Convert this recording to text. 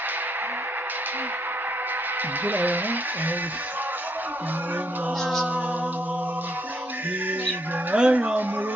Dur ayağına. Ayağına. Yağmur.